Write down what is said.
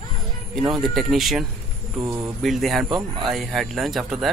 You know, the technician to build the hand pump. I had lunch after that.